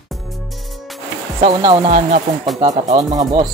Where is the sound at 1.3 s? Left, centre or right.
Centre.